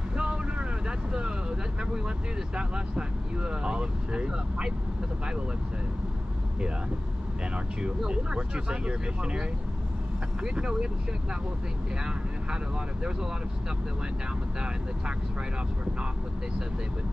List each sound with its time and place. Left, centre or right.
0.2 s vehicle: right
2.0 s speech: right
8.1 s speech: right
10.5 s speech: centre